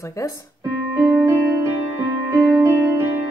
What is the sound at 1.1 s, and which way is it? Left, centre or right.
Music, right.